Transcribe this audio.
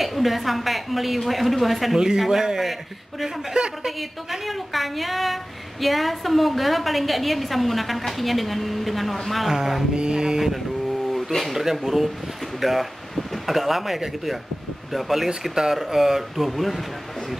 Udah sampai meliwe, udah bahasa Indonesia apa ya? Udah sampai seperti itu kan ya lukanya. Ya semoga lah paling nggak dia bisa menggunakan kakinya dengan normal. Amin. Aduh, itu sebenarnya burung udah agak lama ya kayak gitu ya. Udah paling sekitar 2 bulan gitu.